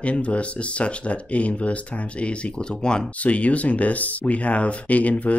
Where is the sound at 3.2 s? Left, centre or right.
Left.